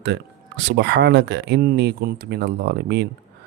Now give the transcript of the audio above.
சுபஹானக இன்னி குன்து மினல் ஸாலிமீன்.